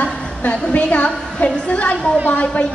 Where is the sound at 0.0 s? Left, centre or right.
Left.